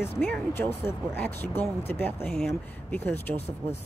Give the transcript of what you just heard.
Mary and Joseph were actually going to Bethlehem because Joseph was